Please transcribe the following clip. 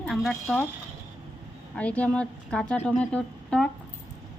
আমরা টক, আর এটা আমার কাঁচা টমেটোর টক।